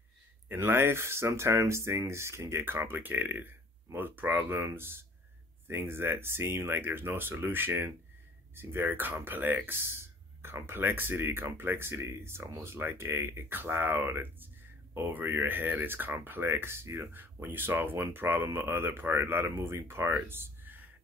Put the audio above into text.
In life, sometimes things can get complicated. Most problems, things that seem like there's no solution, seem very complex. Complexity, complexity. It's almost like a cloud. It's over your head. It's complex. You know, when you solve one problem, the other part, a lot of moving parts.